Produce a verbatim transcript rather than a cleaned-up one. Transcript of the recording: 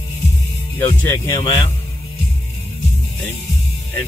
Go check him out. And, and